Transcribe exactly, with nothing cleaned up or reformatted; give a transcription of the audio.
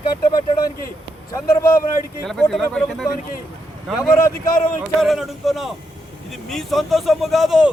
కట్టబెట్టడానికి చంద్రబాబు నాయుడికి, కూటమి ప్రభుత్వానికి ఎవరు అధికారం ఇచ్చారని అడుగుతున్నాం. ఇది మీ సొంత సొమ్ము కాదు.